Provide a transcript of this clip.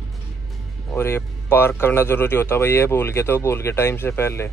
और ये पार्क करना ज़रूरी होता है भाई, ये भूल गए तो भूल गए टाइम से पहले।